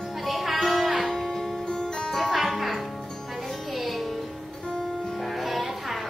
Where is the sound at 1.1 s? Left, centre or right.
Centre.